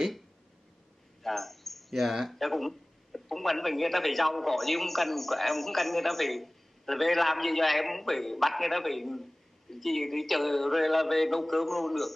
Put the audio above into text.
Dạ. Dạ. Chứ cũng cũng cần phải người ta phải giàu có chứ không cần, em không cần người ta phải về làm gì cho em, cũng phải bắt người ta phải chỉ đi chợ rồi là về nấu cơm luôn được.